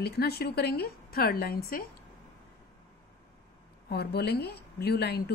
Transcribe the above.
लिखना शुरू करेंगे थर्ड लाइन से और बोलेंगे blue line to.